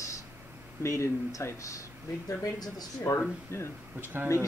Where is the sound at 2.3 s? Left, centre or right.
Left.